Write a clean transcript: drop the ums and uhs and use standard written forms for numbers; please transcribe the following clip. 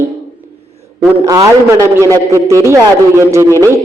உன் ஆழ்மனம் எனக்கு தெரியாது என்று நினை.